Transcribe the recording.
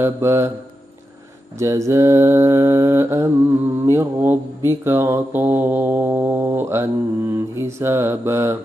جزاء من ربك عطاء حسابا.